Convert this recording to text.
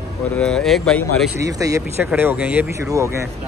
और एक भाई हमारे शरीफ थे, ये पीछे खड़े हो गए, ये भी शुरू हो गए हैं।